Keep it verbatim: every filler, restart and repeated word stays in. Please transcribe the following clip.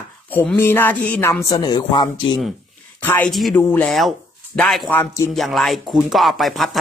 ผมมีหน้าที่นำเสนอความจริงใครที่ดูแล้วได้ความจริงอย่างไรคุณก็เอาไปพัฒ